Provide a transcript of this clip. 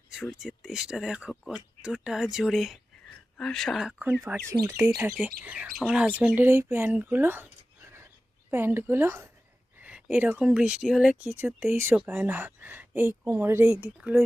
সূর্যের তেজটা দেখো কতটা জোরে, আর সারাক্ষণ পাখি উঠতেই থাকে। আমার হাজব্যান্ডের এই প্যান্টগুলো এরকম বৃষ্টি হলে কিছুতেই শোকায় না, এই কোমরের এই দিকগুলো।